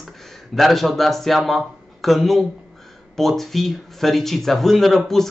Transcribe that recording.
Dar și-au dat seama că nu pot fi fericiți, având răpus.